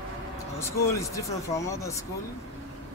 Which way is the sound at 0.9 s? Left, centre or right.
Centre.